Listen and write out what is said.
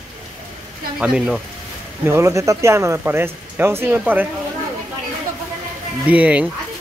A mí no. Mejor los de Tatiana me parece. Eso sí me parece. Bien.